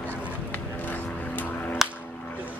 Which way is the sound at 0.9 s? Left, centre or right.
Left.